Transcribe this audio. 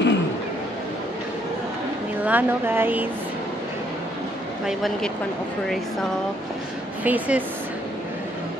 Milano guys, buy one get one offer रहेछ। Faces.